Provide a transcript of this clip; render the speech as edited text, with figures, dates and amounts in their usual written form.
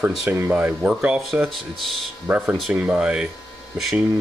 Referencing my work offsets, it's referencing my machine.